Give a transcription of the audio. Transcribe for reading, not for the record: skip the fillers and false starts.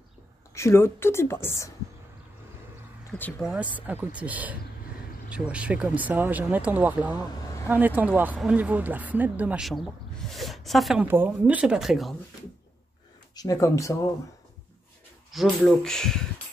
Culotte, tout y passe. Tout y passe à côté. Tu vois, je fais comme ça, j'ai un étendoir là, un étendoir au niveau de la fenêtre de ma chambre. Ça ferme pas, mais c'est pas très grave. Je mets comme ça, je bloque.